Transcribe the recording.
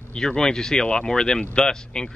You're going to see a lot more of them, thus increasing.